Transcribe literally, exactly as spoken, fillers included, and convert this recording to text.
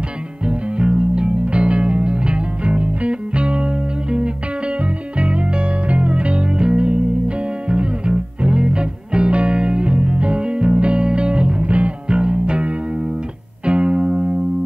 (no speech)